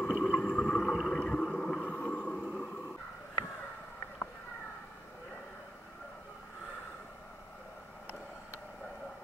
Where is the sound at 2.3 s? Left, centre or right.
Centre.